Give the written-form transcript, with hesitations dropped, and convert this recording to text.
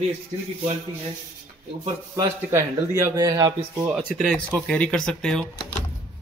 ये स्टील की क्वालिटी है, ऊपर प्लास्टिक का हैंडल दिया गया है, आप इसको अच्छी तरह इसको कैरी कर सकते हो।